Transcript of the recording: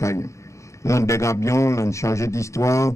Land des Gabions, land chargé d'histoire.